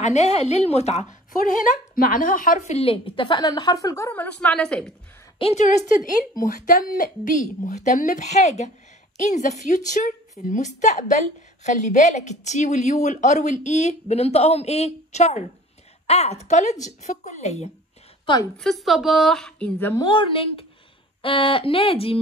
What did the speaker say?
معناها للمتعة. For هنا معناها حرف اللام، اتفقنا ان حرف الجر ملوش معنى ثابت. Interested in مهتم بيه، مهتم بحاجة. In the future في المستقبل. خلي بالك ال T وال U وال R وال E بننطقهم إيه؟ تشار. At college في الكلية. طيب في الصباح in the morning. نادي.